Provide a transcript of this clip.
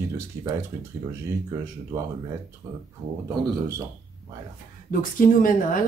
De ce qui va être une trilogie que je dois remettre pour dans 2 ans. Voilà. Donc ce qui nous mène à